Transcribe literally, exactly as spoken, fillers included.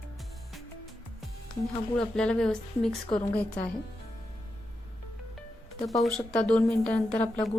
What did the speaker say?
आणि हा गूळ आपल्याला व्यवस्थित मिक्स करून घ्यायचा आहे. तर पाहू शकता, दोन मिनिटानंतर आपला गूळ.